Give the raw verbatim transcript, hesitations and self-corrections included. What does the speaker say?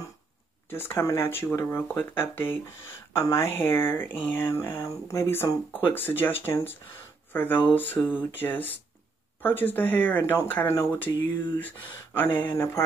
Just coming at you with a real quick update on my hair and um, maybe some quick suggestions for those who just purchased the hair and don't kind of know what to use on it and the product.